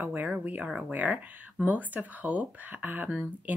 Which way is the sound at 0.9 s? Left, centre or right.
Right.